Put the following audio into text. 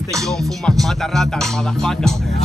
Castellón, fumas mata ratas, madafaca.